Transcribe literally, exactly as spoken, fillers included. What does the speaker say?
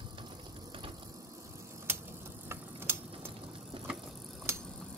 (no speech)